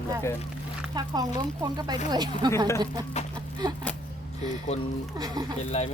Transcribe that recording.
เหลือเกิน ถ้าของล้มคนก็ไปด้วย คือคนเป็นอะไร